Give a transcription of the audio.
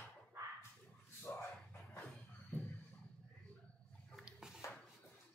Sorry.